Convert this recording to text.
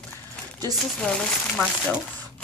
Just as well as myself.